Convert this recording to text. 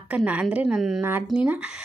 ಅಕ್ಕನ ಅಂದರೆ ನನ್ನ ನಾದಿನಿನ.